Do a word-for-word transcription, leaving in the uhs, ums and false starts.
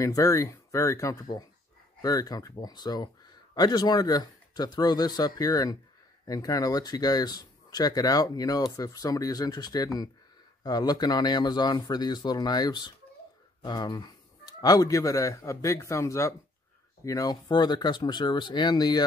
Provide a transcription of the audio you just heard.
Mean, very, very comfortable. Very comfortable. So I just wanted to, to throw this up here and, and kind of let you guys check it out. You know, if, if somebody is interested in uh, looking on Amazon for these little knives, um, I would give it a, a big thumbs up, you know, for their customer service and the, uh,